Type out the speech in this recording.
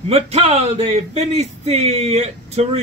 Matilde Venisi Torino.